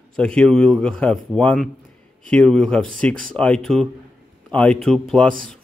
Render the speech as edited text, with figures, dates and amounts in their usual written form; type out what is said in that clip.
So here we will have 1, here we'll have 6 I2, I2 plus.